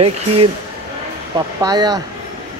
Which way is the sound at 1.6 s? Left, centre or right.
Centre.